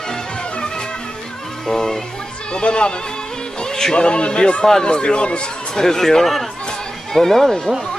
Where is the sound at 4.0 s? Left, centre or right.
Left.